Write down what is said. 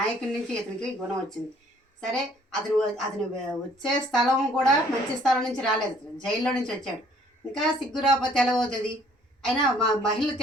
నాయకుడి నుంచి ఇతనికి గుణం వచ్చింది. సరే, అతను వచ్చే స్థలం కూడా మంచి స్థలం నుంచి రాలేదు, అతను జైల్లో నుంచి వచ్చాడు. ఇంకా సిగ్గు రాకపోతే ఎలా అవుతుంది? అయినా మా మహిళ.